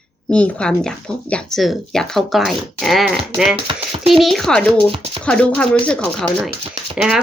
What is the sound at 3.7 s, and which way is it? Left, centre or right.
Speech, right.